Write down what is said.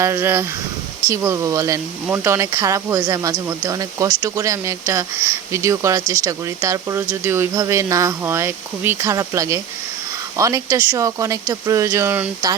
আর কি বলবো বলেন, মনটা অনেক খারাপ হয়ে যায় মাঝে মধ্যে। অনেক কষ্ট করে আমি একটা ভিডিও করার চেষ্টা করি, তারপরেও যদি ওইভাবে না হয় খুবই খারাপ লাগে। অনেকটা শখ, অনেকটা প্রয়োজন, তার।